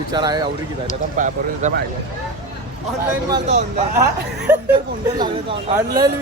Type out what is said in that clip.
विचार आहे आवरी की जायला तर पाया पडून मागे. ऑनलाईन मारतो, ऑनलाईन. ऑनलाईन.